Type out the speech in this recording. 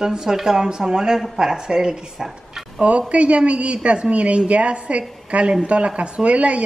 Entonces ahorita vamos a moler para hacer el guisado. Ok, amiguitas, miren, ya se calentó la cazuela y